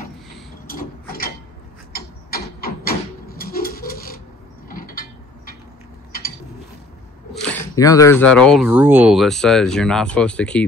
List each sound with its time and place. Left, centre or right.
0.7 s a sound: left
4.6 s mechanisms: left
7.4 s speech: centre